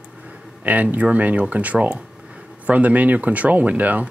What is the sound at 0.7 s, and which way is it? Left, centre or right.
Speech, right.